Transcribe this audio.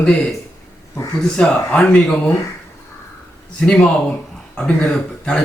வந்து இப்போ புதுசாக ஆன்மீகமும் சினிமாவும் அப்படிங்கிற.